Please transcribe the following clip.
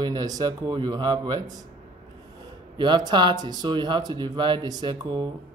In a circle you have what? You have 30, so you have to divide the circle.